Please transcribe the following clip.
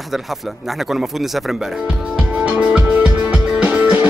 نحضر الحفلة، نحن كنا المفروض نسافر امبارح.